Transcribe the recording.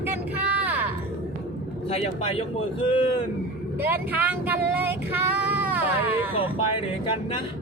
กันค่ะ ใครอยากไปยกมือขึ้น เดินทางกันเลยค่ะ ไปก็ไปด้วยกันนะ